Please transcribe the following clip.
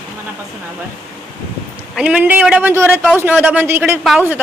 मनापासून आभार. आणि म्हणजे एवढा पण जोरात पाऊस नव्हता, पण तिकडे पाऊस होता.